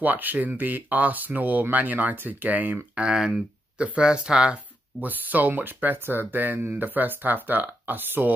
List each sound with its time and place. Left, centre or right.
0.0 s speech: right
3.0 s speech: centre
5.0 s speech: right